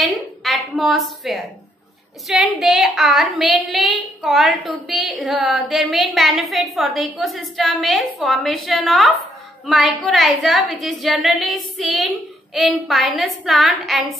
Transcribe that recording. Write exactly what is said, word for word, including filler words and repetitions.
In atmosphere. Student, they are mainly called to be, uh, their main benefit for the ecosystem is formation of mycorrhiza, which is generally seen in Pinus plant and